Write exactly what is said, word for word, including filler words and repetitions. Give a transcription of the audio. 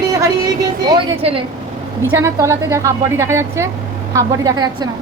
হারিয়ে গেছে। ওই যে ছেলে বিছানার তলাতে, যার হাফ বডি দেখা যাচ্ছে, হাফ বডি দেখা যাচ্ছে না।